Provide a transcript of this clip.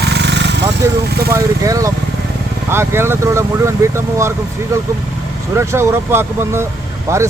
മദ്യവിമുക്തമായൊരു കേരളം, ആ കേരളത്തിലുള്ള മുഴുവൻ വീട്ടമ്മമാർക്കും സ്ത്രീകൾക്കും സുരക്ഷ ഉറപ്പാക്കുമെന്ന്.